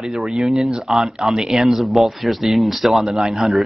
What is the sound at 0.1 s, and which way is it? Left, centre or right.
Speech, centre.